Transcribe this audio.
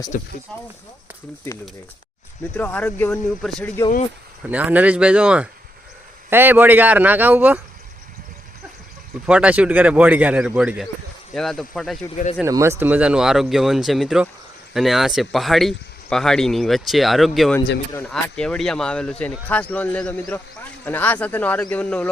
મસ્ત ફૂર્તિલું રહે. મિત્રો, આરોગ્યવનની ઉપર ચડી ગયો હું અને આ નરેશભાઈ જો, એ બોડીગાર્ડ ના કાં ઊભો ફોટા શૂટ કરે. બોડીગાર્ડ, અરે બોડીગાર્ડ એવા તો ફોટા શૂટ કરે છે ને. મસ્ત મજાનું આરોગ્યવન છે મિત્રો. અને આ છે પહાડી, પહાડીની વચ્ચે આરોગ્યવન છે મિત્રો. અને આ કેવડિયામાં આવેલું છે, એની ખાસ લોન લેજો મિત્રો. અને આ સાથેનો આરોગ્યવનનો.